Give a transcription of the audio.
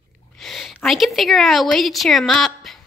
I can figure out a way to cheer him up.